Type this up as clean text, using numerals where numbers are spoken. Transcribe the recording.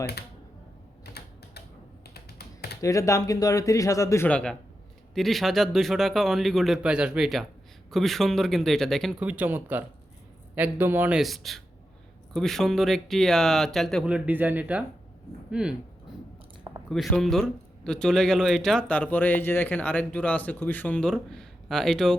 তো এটার দাম কিন্তু আসবে 30,200 টাকা। 30,200 টাকা অনলি গোল্ডের প্রাইস আসবে। এটা খুবই সুন্দর কিন্তু, এটা দেখেন খুবই চমৎকার, একদম অনেস্ট, খুবই সুন্দর একটি চালতে ফুলের ডিজাইন এটা। খুবই সুন্দর। তো চলে গেল এটা। তারপরে এই যে দেখেন আরেক জোড়া আছে খুবই সুন্দর, এটাও।